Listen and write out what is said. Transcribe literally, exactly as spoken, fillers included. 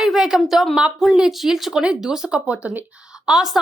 వేగంతో మబ్బుల్ని చీల్చుకొని దూసుకుపోతుంది. ఆ.